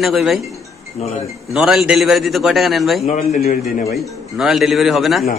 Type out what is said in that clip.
না কই ভাই? নড়াইল। নড়াইল ডেলিভারি দিতে কয় টাকা নেন ভাই? নড়াইল ডেলিভারি দিই না ভাই। নড়াইল ডেলিভারি হবে না? না।